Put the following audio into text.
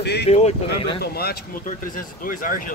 V8 também, né? Automático, motor 302, ar.